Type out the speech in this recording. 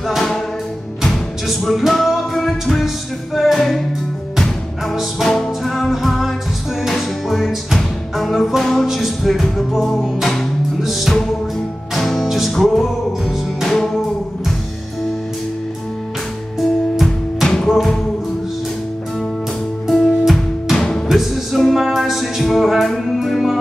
Just one look and a twist of fate. Now a small town hides his face and waits, and the vultures pick the bones, and the story just grows and grows and grows. This is a message for Henry.